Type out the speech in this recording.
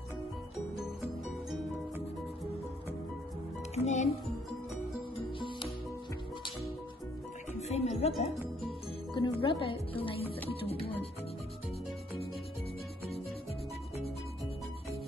And then, if I can find my rubber, I'm going to rub out the lines that we don't want.